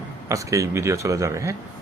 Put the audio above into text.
আজকে এই ভিডিও চলে যাবে। হ্যাঁ।